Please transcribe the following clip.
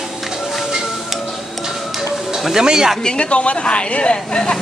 มันจะไม่อยากกินก็ตรงมาถ่ายนี่แหละ